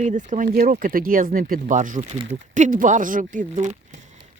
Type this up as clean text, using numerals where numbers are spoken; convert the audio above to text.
Приїде з командировки, тоді я з ним під баржу піду. Під баржу піду.